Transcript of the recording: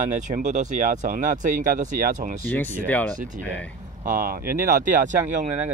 呢，全部都是蚜虫，那这应该都是蚜虫的已经死掉了，尸体了。啊，园丁老弟好像用的那个。